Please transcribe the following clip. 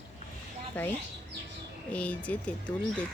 তাই এই যে তেঁতুল।